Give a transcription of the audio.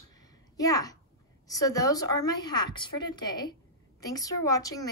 Yeah, so those are my hacks for today. Thanks for watching.